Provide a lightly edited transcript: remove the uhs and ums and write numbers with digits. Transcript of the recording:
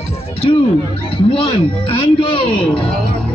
2, 1, and go.